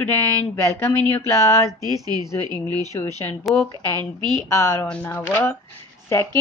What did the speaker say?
Student, welcome in your class. This is your English Ocean book and we are on our second.